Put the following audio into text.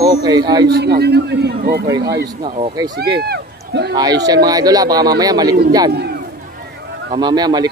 Okay, ayos na. Okay, ayos na. Okay, sige. Ayos yan mga idol ha. Baka mamaya malikot yan. Baka mamaya malikot.